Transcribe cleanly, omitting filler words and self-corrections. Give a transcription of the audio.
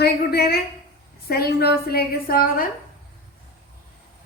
Hi കൂട്ടുകാരെ, സെലിൻ ബ്ലോസിലേക്ക് സ്വാഗതം.